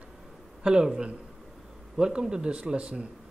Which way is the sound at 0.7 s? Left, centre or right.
Centre.